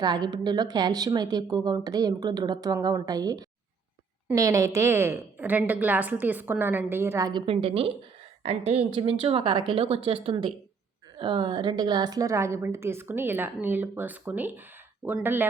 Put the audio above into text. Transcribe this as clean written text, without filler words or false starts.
రాగి పిండిలో కాల్షియం అయితే ఎక్కువగా ఉంటుంది, ఎముకలు దృఢత్వంగా ఉంటాయి. నేనైతే 2 గ్లాసులు తీసుకున్నానండి రాగి పిండిని. అంటే ఇంచుమించు ఒక అరకిలోకి వచ్చేస్తుంది. 2 గ్లాసులు రాగి పిండి తీసుకుని ఇలా నీళ్లు పోసుకుని ఉండలు.